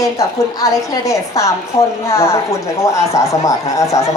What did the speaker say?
มกับคุณอาเล็กธีรเดช3คนค่ะ เราไม่ควรใช้คำว่าอาสาสมัครฮะอาสาสมัคร